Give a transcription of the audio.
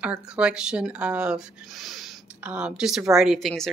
Our collection of just a variety of things.